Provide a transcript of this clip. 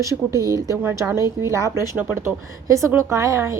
कशी कुठे येईल? तेव्हा जानकीला प्रश्न पडतो, हे सगळं काय आहे?